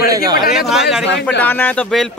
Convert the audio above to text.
अरे भाई लड़की पटाना है तो बेल।